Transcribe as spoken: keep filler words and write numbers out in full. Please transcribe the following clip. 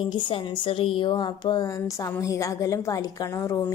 Sensor ചെയ്യും. അപ്പോൾ സാമൂഹിക അകലം പാലിക്കണം. റൂമിൽ.